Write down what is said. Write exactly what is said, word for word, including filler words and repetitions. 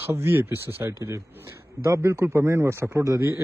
ښه وي آی پي سوسایټي دی. دا بالکل په مین ورسک روډ د دې.